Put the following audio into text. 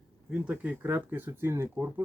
Він такий крепкий суцільний корпус.